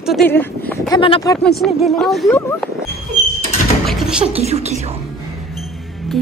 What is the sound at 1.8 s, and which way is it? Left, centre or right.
Speech, centre.